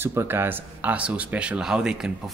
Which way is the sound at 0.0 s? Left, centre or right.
Centre.